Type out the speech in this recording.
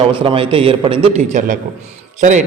అవసరం అయితే ఏర్పడింది టీచర్లకు. సరే.